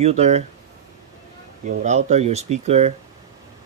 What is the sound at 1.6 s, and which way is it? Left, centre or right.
Speech, right.